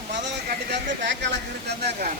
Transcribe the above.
மதவை கட்டி தந்து பேக்கால கீறி தந்தா காணும்.